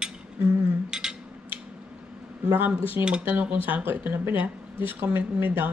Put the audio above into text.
Baka gusto niyo magtanong kung saan ko ito nabili. Just comment me down.